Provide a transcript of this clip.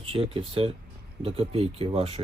Чеки, все до копійки вашої.